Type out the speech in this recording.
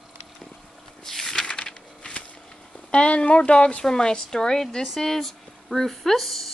And more dogs from my story. This is Rufus.